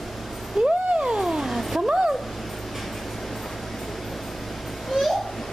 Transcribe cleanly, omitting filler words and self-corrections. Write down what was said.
Yeah, come on.